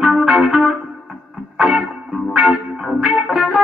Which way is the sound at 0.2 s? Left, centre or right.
Centre.